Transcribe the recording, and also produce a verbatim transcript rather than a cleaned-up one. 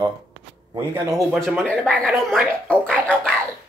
We ain't got no whole bunch of money. Anybody got no money? Okay, okay.